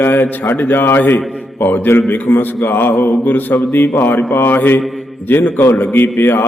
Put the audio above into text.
ਛੱਡ ਜਾਹੇ। ਭੌਜਲ ਬਿਖਮਸ ਗਾਹੋ, ਗੁਰ ਸਬਦੀ ਭਾਰ ਪਾਹੇ। ਜਿਨ ਕਉ ਲਗੀ ਪਿਆਸ।